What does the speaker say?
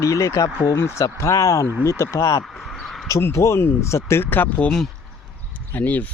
ดีเลยครับผมสะพานมิตรภาพ ชุมพลสตึกครับผม อันนี้